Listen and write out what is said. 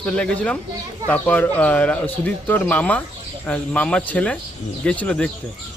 হসপিটালে গেছিলাম, তারপর সুদীপ্তর মামার ছেলে গেছিলো দেখতে।